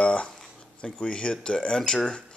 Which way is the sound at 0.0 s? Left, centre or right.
Left.